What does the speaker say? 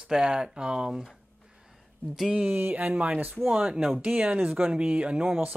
That dn minus 1, no, dn is going to be a normal